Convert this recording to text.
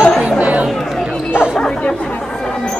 Cream down. He needs some redemption.